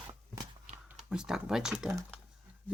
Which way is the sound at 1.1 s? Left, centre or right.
Centre.